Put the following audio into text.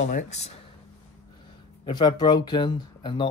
If they're broken and not